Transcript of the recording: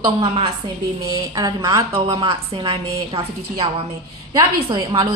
3လက်မဆင်းပေးမယ်။အဲ့တော့ဒီမှာ3လက်မဆင်းလိုက်မယ်။ဒါဆိုဒီထိရသွားမယ်။ရပြီဆိုရင်အမတို့